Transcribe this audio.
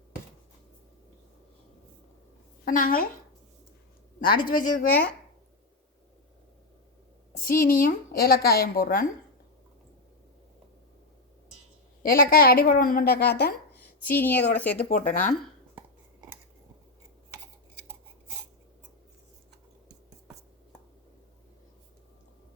இப்போ நாங்கள் அடித்து வச்சிருக்கிற சீனியும் ஏலக்காயும் போடுறேன். ஏலக்காய் அடிபடணுமென்றக்காகத்தான் சீனியை இதோட சேர்த்து போட்டேன் நான்.